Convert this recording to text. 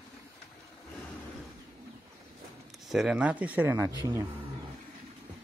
Serenata e Serenatinha.